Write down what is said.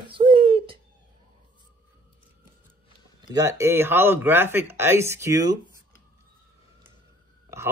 Sweet. We got a holographic Ice Cube. A